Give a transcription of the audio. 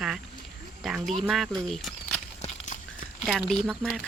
ด่างดีมากเลย ด่างดีมากๆ